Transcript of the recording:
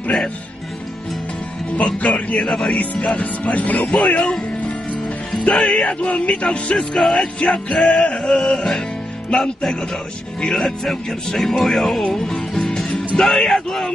Brew. Pokornie na walizkach spać próbują. Dojadło mi to wszystko, ekcia krew. Mam tego dość i lecę, gdzie przyjmują. Dojadło.